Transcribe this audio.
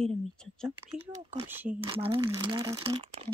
이름 미쳤죠? 피규어 값이 10,000원 이하라서.